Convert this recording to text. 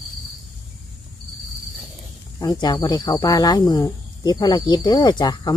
หลังจากบ่ได้เข้าป่าหลายมือติดภารกิจเด้อจ้ะเขา